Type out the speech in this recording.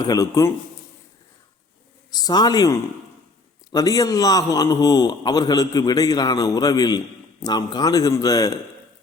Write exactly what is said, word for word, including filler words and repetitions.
அவர்களுக்கும் சாலிம் ரலியல்லாஹு அன்ஹு அவர்களுக்கும் இடையிலான உறவில் நாம் காணுகின்ற.